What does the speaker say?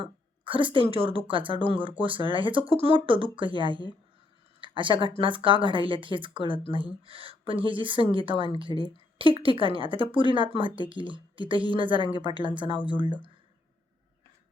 खरंच त्यांच्यावर दुःखाचा डोंगर कोसळला. ह्याचं खूप मोठं दुःख हे आहे. अशा घटनाच का घडायल्यात हेच कळत नाही. पण हे जी संगीता वानखेडे ठिकठिकाणी, आता त्या पुरीनं आत्महत्या केली, तिथंही हिनं जरांगे पाटलांचं नाव जोडलं.